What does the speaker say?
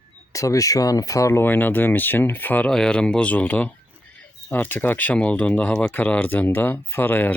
Tabii şu an farla oynadığım için far ayarım bozuldu. Artık akşam olduğunda, hava karardığında far ayarı.